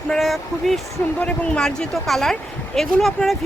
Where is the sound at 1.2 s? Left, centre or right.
Centre.